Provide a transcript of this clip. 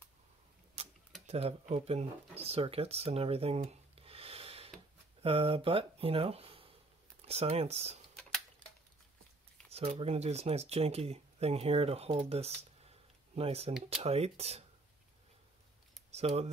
To have open circuits and everything. But, you know, science. So we're going to do this nice janky thing here to hold this nice and tight. So